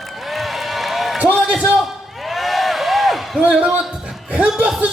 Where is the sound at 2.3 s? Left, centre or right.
Centre.